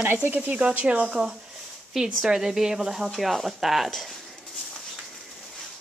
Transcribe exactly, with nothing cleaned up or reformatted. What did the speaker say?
And I think if you go to your local feed store, they'd be able to help you out with that.